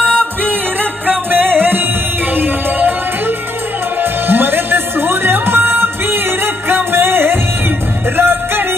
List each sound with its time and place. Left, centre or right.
0.2 s music: left
1.0 s music: right